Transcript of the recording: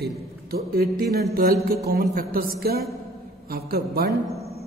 तो 18 एंड 12 के common factors क्या है आपका 1।